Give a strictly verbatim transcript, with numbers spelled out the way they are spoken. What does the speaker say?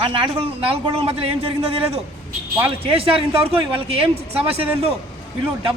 ఆ నాలుగు నాలుగు గోడల మధ్యలో ఏం జరిగిందో తెలియదు. వాళ్ళు చేసినారు ఇంతవరకు వాళ్ళకి ఏం సమస్య తెలియదు. వీళ్ళు డబ్బు.